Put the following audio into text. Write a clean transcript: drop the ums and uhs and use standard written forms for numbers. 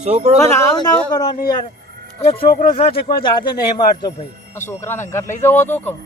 છોકરો પણ આવું ના આવું કરવાનું યાર. એક છોકરો સાથે કોઈ દાદે નહીં મારતો ભાઈ. આ છોકરાને અંગાત લઈ જવો હતો કે?